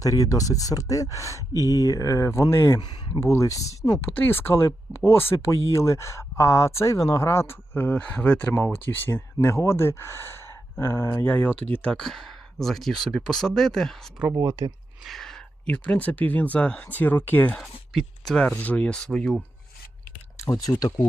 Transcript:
Старі досить сорти, і вони були всі, ну, потріскали, оси поїли, а цей виноград витримав ті всі негоди. Я його тоді так захотів собі посадити, спробувати. І, в принципі, він за ці роки підтверджує свою оцю таку.